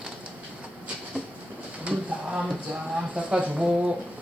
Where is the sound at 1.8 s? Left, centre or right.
Right.